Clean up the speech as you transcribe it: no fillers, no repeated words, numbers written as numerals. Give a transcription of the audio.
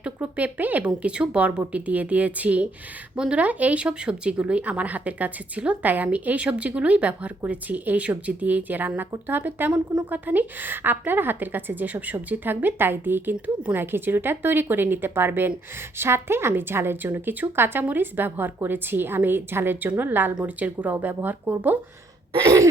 টুকরো পেঁপে এবং কিছু বরবটি দিয়ে দিয়েছি। বন্ধুরা, এই সব সবজিগুলোই আমার হাতের কাছে ছিল, তাই আমি এই সবজিগুলোই ব্যবহার করেছি। এই সবজি দিয়ে যে রান্না করতে হবে তেমন কোনো কথা নেই, আপনারা হাতের কাছে যেসব সবজি থাকবে তাই দিয়ে কিন্তু ভুনা খিচুড়িটা তৈরি করে নিতে পারবেন। সাথে আমি ঝালের জন্য কিছু কাঁচামরিচ ব্যবহার করেছি। আমি ঝালের জন্য লাল মরিচের গুঁড়াও ব্যবহার করব।